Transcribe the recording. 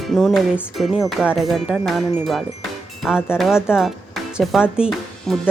నూనె వేసుకొని ఒక అరగంట నాననివ్వాలి. ఆ తర్వాత చపాతీ ముద్ద.